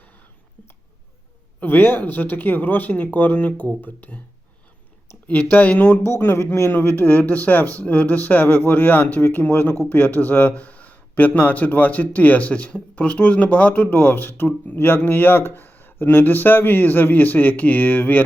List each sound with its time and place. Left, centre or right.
1.6 s speech: left
5.3 s speech: left
6.1 s speech: left